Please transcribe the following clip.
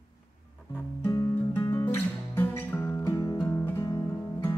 (no speech)